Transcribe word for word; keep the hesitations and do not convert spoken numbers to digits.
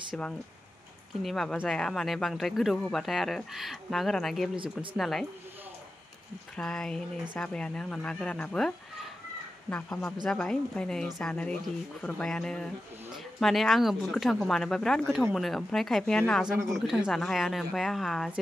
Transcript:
इसेबांखिनि माबा जाया, माने बांद्राय गोदौ होबाथाय आरो ना गोराना गेब्लेजोबगोनसो नालाय। ओमफ्राय नै जाबायानो आंना ना गोरानाबो, नाफामाबो जाबाय। ओमफ्राय नै जानो रेडि खुरबायानो। माने आङो बुद गोथांखौ मानोबा बिराद गोथाव मोनो। ओमफ्राय खायफाया नाजों बुद गोथां जानो हायानो, ओमफ्राय आंहा।